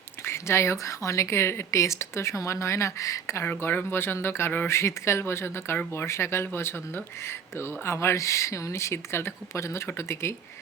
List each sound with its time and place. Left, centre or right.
0.3 s speech: left
3.4 s speech: left
4.7 s speech: left